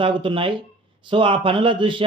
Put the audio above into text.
సాగుతున్నాయి. సో ఆ పనుల దృష్ట్యా.